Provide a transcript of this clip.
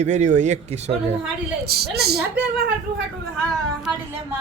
પહેરી હોય એક કિસ્સો છે. પણ હું હાડી લઈ એટલે ન્યા પહેરવા હાટું હાડી લે.